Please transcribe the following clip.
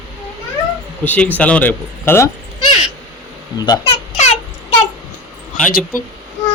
ఖుషీకి సెలవు రేపు కదా. ఉందా? హాయ్ చెప్పు.